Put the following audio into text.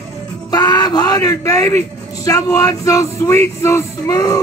500, baby. Shovel so sweet, so smooth.